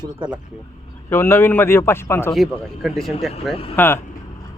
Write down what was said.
करायला लागते. ह्यो नवीनमध्ये ह्यो 555. हे बघा, ही कंडिशन ट्रॅक्टर आहे. हां.